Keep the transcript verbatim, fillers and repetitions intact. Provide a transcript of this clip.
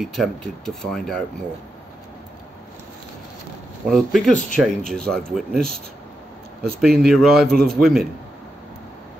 Tempted to find out more. One of the biggest changes I've witnessed has been the arrival of women.